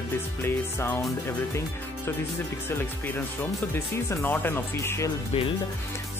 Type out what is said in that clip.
Display, sound, everything. So this is a Pixel Experience ROM. So this is not an official build.